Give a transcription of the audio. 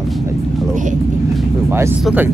Like, hello. Wait, why does this look like